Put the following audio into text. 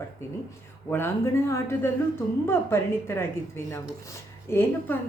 ಪಡ್ತೀನಿ. ಒಳಾಂಗಣ ಆಟದಲ್ಲೂ ತುಂಬ ಪರಿಣಿತರಾಗಿದ್ವಿ ನಾವು. ಏನಪ್ಪ.